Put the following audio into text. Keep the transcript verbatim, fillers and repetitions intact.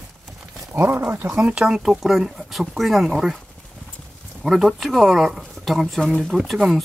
あらら、高見ちゃんとこれそっくりなんだ。あれあれどっちが高見ちゃんでどっちが息